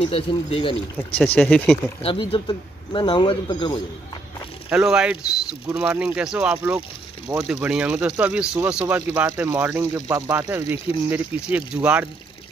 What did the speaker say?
नहीं तो ऐसे नहीं देगा नहीं। अच्छा, ये भी है। अभी जब तक मैं नहाऊंगा जब तक गर्म हो जाएगा। Hello guys, good morning, कैसे हो आप लोग? बहुत ही बढ़िया होंगे दोस्तों। अभी सुबह सुबह की बात है, मॉर्निंग की बात है। देखिए मेरे पीछे एक जुगाड़।